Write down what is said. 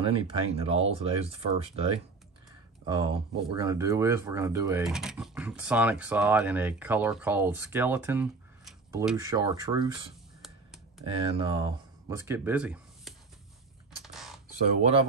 Any painting at all. Today's the first day. What we're going to do is we're going to do a Sonic sod in a color called Skeleton Blue Chartreuse, and let's get busy. So what I've